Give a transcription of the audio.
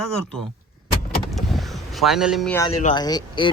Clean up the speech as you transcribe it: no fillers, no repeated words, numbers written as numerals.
काय करतो? फायनली मी आलेलो आहे.